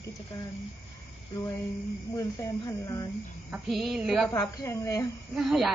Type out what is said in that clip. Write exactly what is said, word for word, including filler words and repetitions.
กิจการ รวยหมื่นแสนพันล้าน อ่ะพี่เลือก สุขภาพแข็งแรง อย่า